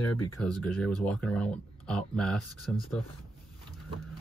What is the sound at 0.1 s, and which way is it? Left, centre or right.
Speech, left.